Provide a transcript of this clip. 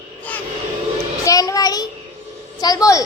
10 વાળી. ચાલ બોલ.